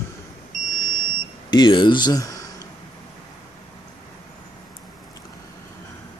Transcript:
Is